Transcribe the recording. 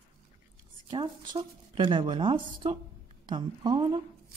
Schiaccio, prelevo elasto, tampono.